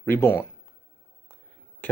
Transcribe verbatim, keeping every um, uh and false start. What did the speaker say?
Reborn.